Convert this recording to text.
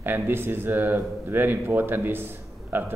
And this is very important. This after.